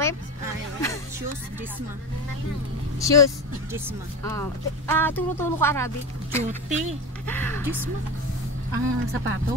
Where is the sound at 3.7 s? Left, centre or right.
Centre.